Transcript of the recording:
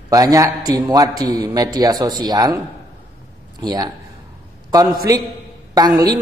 Banyak dimuat di media sosial, ya. Konflik Panglima.